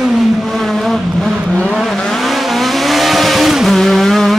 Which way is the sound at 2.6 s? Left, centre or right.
Centre.